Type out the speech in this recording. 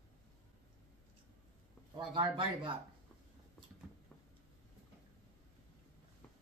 Oh, I got a bite of that.